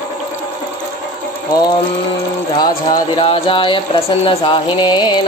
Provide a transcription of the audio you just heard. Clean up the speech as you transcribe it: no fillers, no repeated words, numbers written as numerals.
ॐ राजाधिराजाय प्रसन्नसाहिने।